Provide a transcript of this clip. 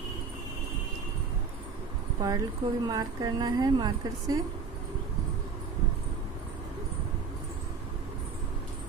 Perl को भी mark करना है मार्कर से।